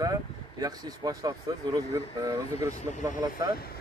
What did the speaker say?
Yaxshi ish boshlabsiz, розыгрыш ni xudo xohlasa.